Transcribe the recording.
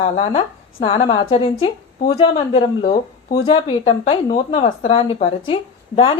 కాలాన స్నానమాచరించి పూజా మందిరంలో పూజాపీఠంపై నూతన వస్త్రాన్ని పరిచి దాని